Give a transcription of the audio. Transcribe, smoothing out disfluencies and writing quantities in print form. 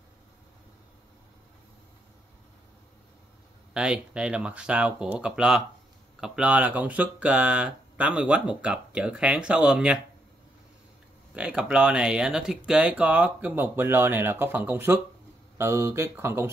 Đây là mặt sau của cặp loa. Cặp loa là công suất 80W một cặp, trở kháng 6 ohm nha. Cái cặp loa này nó thiết kế có cái một bên loa này là có phần công suất. Từ cái phần công